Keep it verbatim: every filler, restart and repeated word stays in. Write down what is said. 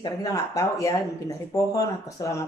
Karena kita nggak tahu ya, mungkin dari pohon atau selama.